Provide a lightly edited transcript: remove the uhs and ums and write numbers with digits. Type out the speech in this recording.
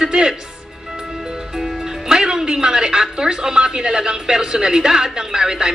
Representatives. Mayroong ding mga reactors o mga tinalagang personalidad ng maritime.